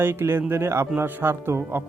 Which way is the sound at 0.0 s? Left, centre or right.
Right.